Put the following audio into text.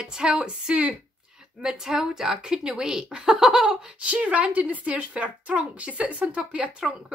Matilda couldnae wait. She ran doon the stairs for her trunk. She sits on top of a trunk.